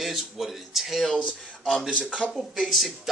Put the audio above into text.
Is, what it entails. There's a couple basic